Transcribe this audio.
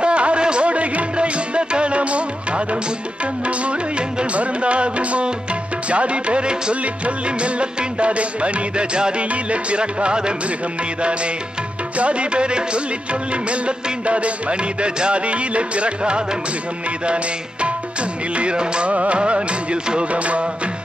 ஆறு ஓடுகின்ற யுத்த களமோ, காதல் முத்தம் நூறு எங்கள் மருந்தாகுமோ? ஜாதி பேரை சொல்லி சொல்லி மெல்ல தீண்டாதே, மனித ஜாதியிலே பிறக்காத மிருகம் நீதானே. ஜாதி பேரை சொல்லி சொல்லி மெல்ல தீண்டாதே, மனித ஜாதியிலே பிறக்காத மிருகம் நீதானே. கண்ணில் ஈரமா நெஞ்சில் சோகமா.